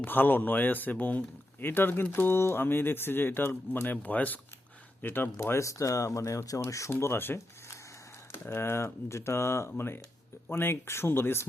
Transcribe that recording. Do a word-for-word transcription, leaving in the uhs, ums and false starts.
ভালো নয়েস। এবং এটার কিন্তু আমি দেখছি যে এটার মানে ভয়েস, যেটার ভয়েসটা মানে হচ্ছে অনেক সুন্দর আসে, যেটা মানে অনেক সুন্দর।